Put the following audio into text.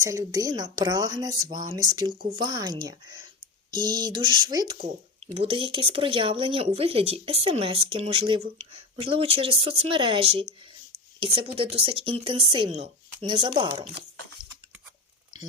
Ця людина прагне з вами спілкування. І дуже швидко буде якесь проявлення у вигляді смс-ки, можливо, через соцмережі. І це буде досить інтенсивно, незабаром.